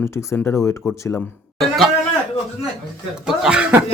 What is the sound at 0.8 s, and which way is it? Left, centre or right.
Speech, centre.